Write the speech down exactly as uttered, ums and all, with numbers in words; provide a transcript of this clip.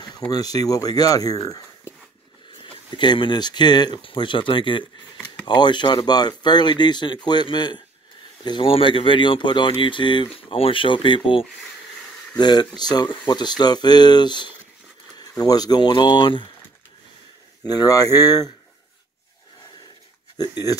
We're gonna see what we got here. It came in this kit, which I think it, I always try to buy fairly decent equipment because I wanna make a video and put it on YouTube. I wanna show people that some what the stuff is and what's going on. And then right here, it's